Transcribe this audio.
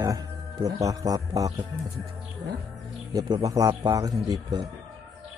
Pelepah kelapa. Ya pelepah kelapa sing tiba.